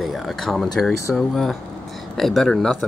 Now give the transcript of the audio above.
A commentary, so hey, better than nothing.